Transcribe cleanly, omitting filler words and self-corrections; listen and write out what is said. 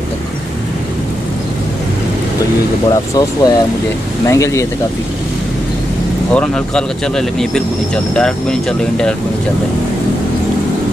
तो ये बड़ा अफसोस हुआ यार मुझे, महंगे लिए थे काफ़ी। हॉर्न हल्का हल्का चल रहा है लेकिन ये बिल्कुल नहीं चल रहा, डायरेक्ट भी नहीं चल रहा, इनडायरेक्ट भी नहीं चल रहा।